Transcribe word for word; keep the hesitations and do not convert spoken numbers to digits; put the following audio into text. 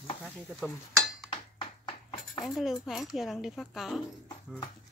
Phát cái tum. Bán cái lưu phát vô đang đi phát cỏ. Ừ.